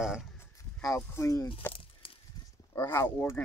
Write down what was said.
How clean or how organized.